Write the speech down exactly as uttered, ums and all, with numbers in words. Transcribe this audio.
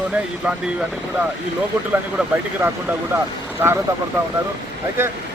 ఇట్లాంటివన్నీ కూడా, ఈ లోగుట్టులన్నీ కూడా బయటికి రాకుండా కూడా జాగ్రత్త పడుతూ ఉన్నారు. అయితే.